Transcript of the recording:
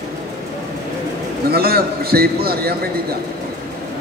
നിങ്ങളുടെ ഷേപ്പ് അറിയാൻ വേണ്ടിയിട്ടാണ്.